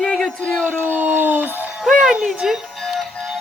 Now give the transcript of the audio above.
Götürüyoruz. Koy anneciğim.